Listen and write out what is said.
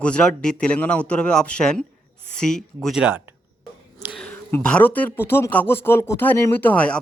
Gujarat, D Telangana. উত্তর হবে option C Gujarat. ভারতের প্রথম কাগজ কল কোথায় নির্মিত হয়?